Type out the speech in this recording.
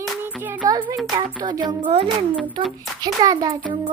নিচে ডলফিনটা তো জঙ্গলের মতন, হে দাদা জঙ্গল।